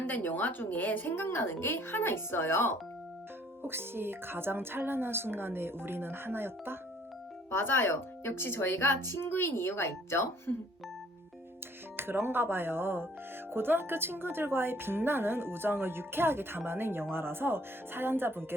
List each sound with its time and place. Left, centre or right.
0.0 s a woman's voice: left
3.6 s speech: right
7.5 s a woman's voice: left
11.9 s speech: right